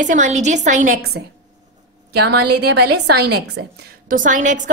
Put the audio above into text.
जैसे मान लीजिए साइन एक्स है, क्या मान लेते हैं पहले, साइन एक्स है, तो साइन एक्स का।